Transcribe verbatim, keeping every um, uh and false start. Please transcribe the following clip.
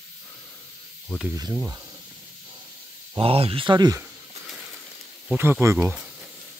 어디 계시는 거야? 아, 이 쌀이 어떡할 거야, 이거.